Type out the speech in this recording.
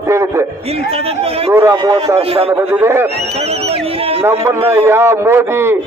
ಹೇಳಿದ್ದೆ. 136 ಸ್ಥಾನ ಬಂದಿದೆ. ನಮ್ಮನ್ನ ಯಾವ ಮೋದಿ.